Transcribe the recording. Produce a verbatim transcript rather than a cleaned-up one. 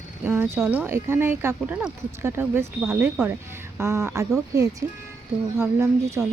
চলো, এখানে এই কাকুটা না ফুচকাটাও বেশ ভালোই করে, আগেও খেয়েছি, তো ভাবলাম যে চলো।